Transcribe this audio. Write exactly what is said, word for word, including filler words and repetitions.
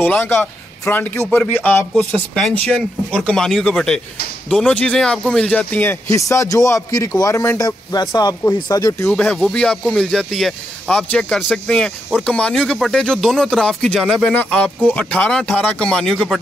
सोलह का। फ्रंट के ऊपर भी आपको सस्पेंशन और कमानियों के पटे दोनों चीज़ें आपको मिल जाती हैं। हिस्सा जो आपकी रिक्वायरमेंट है वैसा आपको हिस्सा जो ट्यूब है वो भी आपको मिल जाती है, आप चेक कर सकते हैं। और कमानियों के पटे जो दोनों तरफ की जानब है ना, आपको अठारह अठारह कमानियों के पटे।